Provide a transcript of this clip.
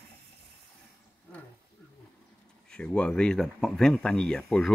Chegou a vez da ventania, Peugeot.